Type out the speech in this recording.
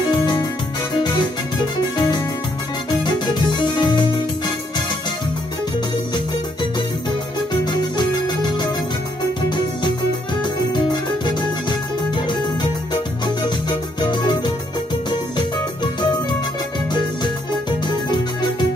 (no speech)